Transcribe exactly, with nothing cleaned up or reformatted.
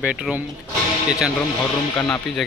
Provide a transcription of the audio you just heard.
Bedroom, kitchen room, hall room का नापी जगह।